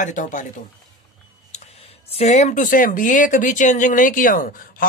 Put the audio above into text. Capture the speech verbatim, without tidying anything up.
देता हूं पहले तो same to same, एक भी चेंजिंग नहीं किया हूं।